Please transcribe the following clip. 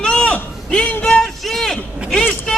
Din dersi.